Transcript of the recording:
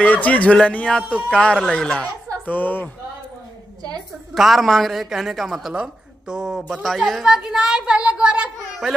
बेची झुलनिया तो कार लैला, तो कार मांग रहे, कहने का मतलब। तो बताइए। पहले गोरखपुर। पहले।